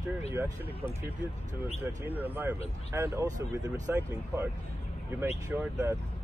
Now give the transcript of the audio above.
You actually contribute to a cleaner environment, and also with the recycling part, you make sure that